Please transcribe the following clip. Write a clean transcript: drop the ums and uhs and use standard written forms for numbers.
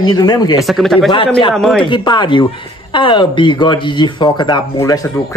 Do mesmo jeito. Essa camisa tá parecendo a camisa da mãe. Puta que pariu. Ah, bigode de foca da molesta do.